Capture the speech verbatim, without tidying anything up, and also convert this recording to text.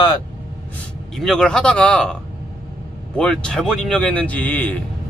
입력을 하다가 뭘 잘못 입력했는지.